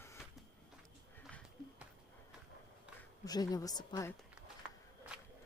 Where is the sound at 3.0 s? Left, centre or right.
Centre.